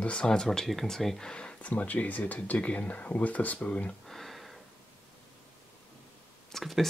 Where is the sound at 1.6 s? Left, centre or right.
Left.